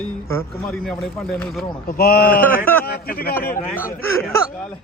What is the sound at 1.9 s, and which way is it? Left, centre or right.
Speech, left.